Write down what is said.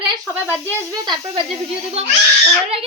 সবাই বাদ দিয়ে আসবে, তারপর বাদ দিয়ে ভিডিও দেবো। ভালো লাগে।